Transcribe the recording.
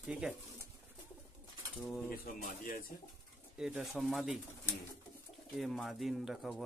ठीक है। तो সব মাদি আছে। এটা সব मादी। ये मादीन रखा हुआ।